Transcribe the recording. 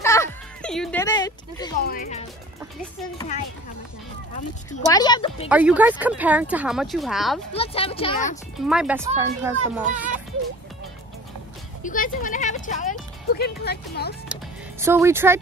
You did it. This is all I have. This is how much I have. How much do you have? Why do you have the biggest? Are you guys comparing to how much you have? Let's have a challenge. Yeah. My best friend has the most. You guys want to have a challenge? Who can collect the most? So we tried.